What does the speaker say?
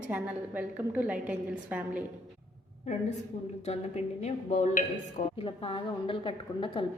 Channel. Welcome to Light Angels family. 2 స్పూన్లు జొన్న పిండిని ఒక బౌల్లో వేసుకోవాలి. ఇలా బాగా ఉండలు కట్టకుండా కలుపు.